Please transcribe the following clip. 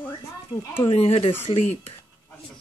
I'm putting her to sleep.